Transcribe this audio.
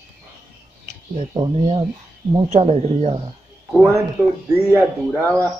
Le ponía mucha alegría. ¿Cuántos días duraba